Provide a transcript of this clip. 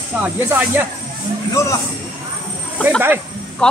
炸魚，炸魚，拜拜。